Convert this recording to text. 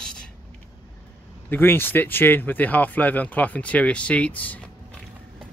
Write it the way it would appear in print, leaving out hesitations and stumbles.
The green stitching with the half leather and cloth interior seats.